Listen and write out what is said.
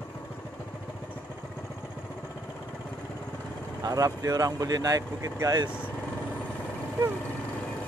Harap diorang boleh naik bukit, guys.